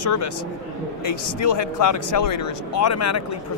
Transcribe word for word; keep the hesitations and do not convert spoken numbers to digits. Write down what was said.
Service, a Steelhead Cloud Accelerator is automatically